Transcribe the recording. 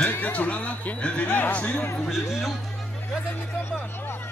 Qué chulada. El dinero, sí, un billetillo. Gracias, mi compa.